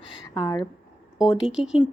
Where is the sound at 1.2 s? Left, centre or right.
Centre.